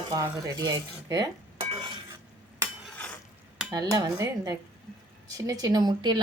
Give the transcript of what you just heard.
பாகு ரெடி ஆகிட்டுருக்கு. நல்லா வந்து இந்த சின்ன சின்ன முட்டியெல்லாம்.